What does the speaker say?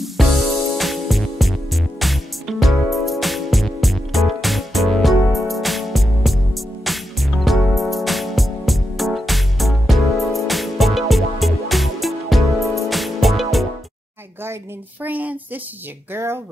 My gardening friends, this is your girl,